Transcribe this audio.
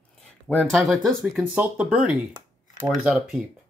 When in times like this, we consult the birdie. Or is that a peep?